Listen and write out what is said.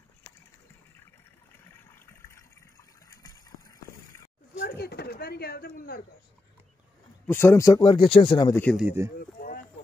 Kızlar gitti mi? Ben geldim, bunlar var. Bu sarımsaklar geçen sene mi dikildiydi?